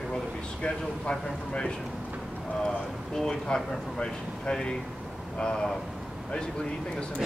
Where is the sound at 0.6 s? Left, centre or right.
Centre.